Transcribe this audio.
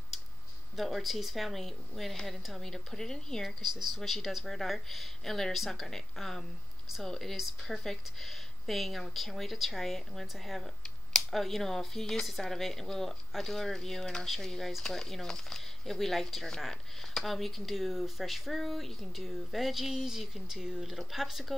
The Ortiz family went ahead and told me to put it in here because this is what she does for her daughter, and let her suck on it. So it is perfect thing. I can't wait to try it. And once I have, you know, a few uses out of it, I'll do a review and I'll show you guys what, you know, if we liked it or not. You can do fresh fruit, you can do veggies, you can do little popsicles.